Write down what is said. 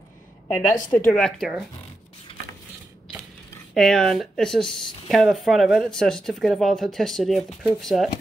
And that's the director. And this is kind of the front of it. It says Certificate of Authenticity of the proof set.